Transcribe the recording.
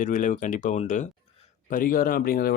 எதிர்விளைவு கண்டிப்பாக உண்டு. பரிகாரம் அப்படிங்கிறத.